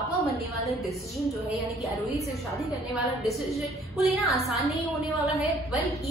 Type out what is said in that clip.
बनने वाला डिसीजन जो है, यानी कि आरोही से शादी करने वाला डिसीजन, वो लेना आसान नहीं होने वाला है, बल्कि।